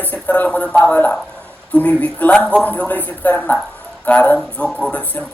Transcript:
शेतकऱ्याला मदत मागवायला. तुम्ही विकलांग करून ठेवलंय शेतकऱ्यांना, कारण जो प्रोडक्शन.